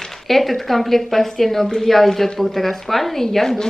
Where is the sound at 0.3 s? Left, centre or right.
Centre.